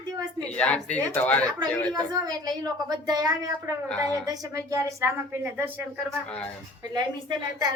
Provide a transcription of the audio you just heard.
દિવસની એ 8 દી તો વાર જ કહેવાય આપણો વિડીયો તો. જોવે એટલે એ લોકો બધા આવે આપણે દશમ અગિયારસ રામાપીરને દર્શન કરવા. હા એમ. એટલે એમ છે ને અત્યારે.